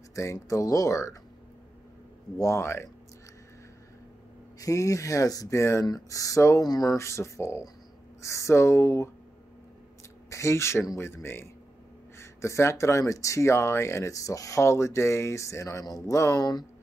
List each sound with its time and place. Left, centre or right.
0.1 s speech: left
2.3 s speech: left
4.6 s speech: left
5.9 s speech: left
6.6 s speech: left
7.0 s speech: left
10.3 s speech: left